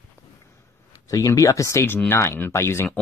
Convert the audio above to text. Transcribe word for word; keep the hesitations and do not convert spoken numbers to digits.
So you can beat up to stage nine by using